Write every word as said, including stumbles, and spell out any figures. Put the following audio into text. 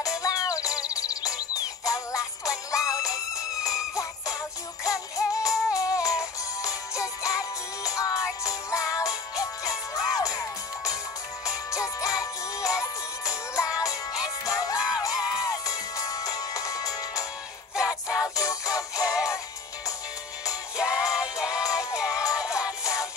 Louder. The last one loudest. That's how you compare. Just add E R to loud. It gets louder. Just add E S T to loud. It's the loudest. That's how you compare. Yeah, yeah, yeah. That's how.